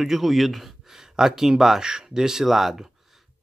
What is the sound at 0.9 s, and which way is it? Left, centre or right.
Speech, centre.